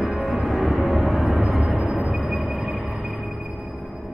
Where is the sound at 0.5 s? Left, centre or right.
Centre.